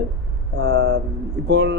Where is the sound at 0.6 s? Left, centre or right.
Right.